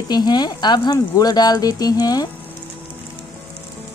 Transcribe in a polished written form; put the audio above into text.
हैं। अब हम गुड़ डाल देते हैं।